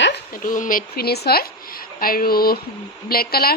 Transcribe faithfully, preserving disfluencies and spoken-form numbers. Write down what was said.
এইটো mat finish হয় আৰু ব্লেক কালাৰ।